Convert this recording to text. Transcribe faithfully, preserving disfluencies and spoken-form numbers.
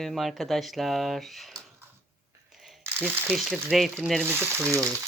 Arkadaşlar. Biz kışlık zeytinlerimizi kuruyoruz.